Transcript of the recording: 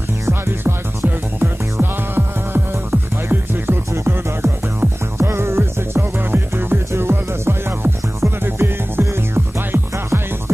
Satisfaction and style. Identical to none. I got the characteristics of an individual. That's why I'm full of the beans is like the Heinz.